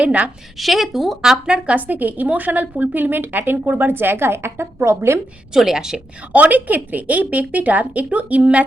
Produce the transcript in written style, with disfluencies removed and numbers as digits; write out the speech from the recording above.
না, সেহেতু আপনার কাছ থেকে emotional fulfilment attend করবার জায়গায় একটা প্রবলেম চলে আসে। অনেক ক্ষেত্রে এই ব্যক্তিটা একটু।